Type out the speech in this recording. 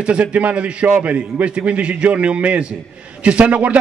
Questa settimana di scioperi, in questi 15 giorni, un mese, ci stanno guardando.